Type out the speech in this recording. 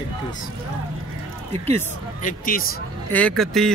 21 21 31। 1 30।